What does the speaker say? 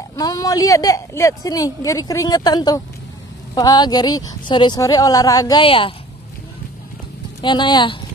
Mama mau lihat dek, lihat sini, Gary keringetan tuh. Wah, Gary sore-sore olahraga ya. Ya nak ya.